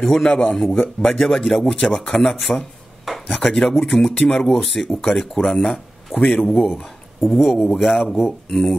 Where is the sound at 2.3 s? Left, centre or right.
Centre.